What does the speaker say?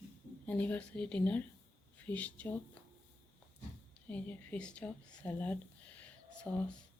Anniversary dinner, fish chop, এই যে fish chop, salad, sauce.